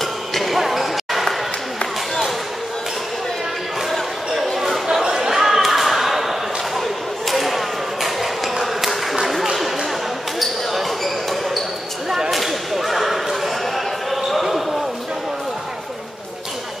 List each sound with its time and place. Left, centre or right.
0.0 s basketball bounce: centre
5.0 s a sound: centre
5.4 s a sound: centre
10.4 s basketball bounce: centre
12.3 s whip: centre
14.1 s basketball bounce: centre